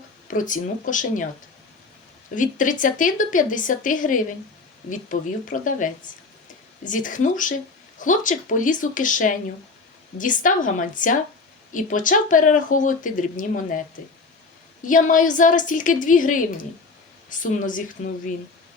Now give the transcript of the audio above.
Про ціну кошенят. Від 30 до 50 гривень, відповів продавець. Зітхнувши, хлопчик поліз у кишеню, дістав гаманця і почав перераховувати дрібні монети. Я маю зараз тільки 2 гривні, сумно зітхнув він.